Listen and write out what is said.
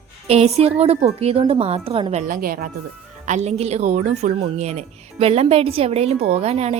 AC road പൊക്കിയതുകൊണ്ട് മാത്രമാണ് വെള്ളം കയറാത്തത്, അല്ലെങ്കിൽ റോഡും ഫുൾ മുങ്ങിയേനെ. വെള്ളം പേടിച്ച് എവിടെയെങ്കിലും പോകാനാണെങ്കിൽ.